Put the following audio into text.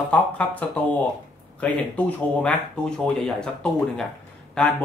ต็อกครับ store เคยเห็นตู้โชว์ไหมตู้โชว์ใหญ่ๆสักตู้หนึ่งอะด้านบน